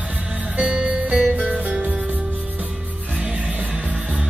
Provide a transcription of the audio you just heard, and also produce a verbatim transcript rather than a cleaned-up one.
(no speech)